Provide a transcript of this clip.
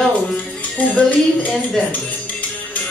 Those who believe in them.